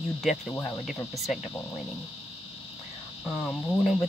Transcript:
You definitely will have a different perspective on winning. Rule number